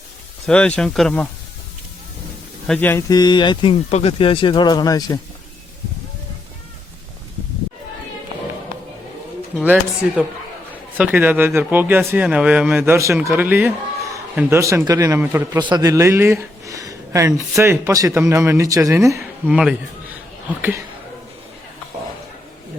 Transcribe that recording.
જય શંકરમાં. હજી અહીંથી I think પગથિયા છે, થોડા ઘણા છે. Let see. તો સખી દાદા અત્યારે પહોંચ્યા છીએ અને હવે અમે દર્શન કરી લઈએ અને દર્શન કરીને અમે થોડી પ્રસાદી લઈ લઈએ એન્ડ સહી પછી તમને અમે નીચે જઈને મળીએ. ઓકે.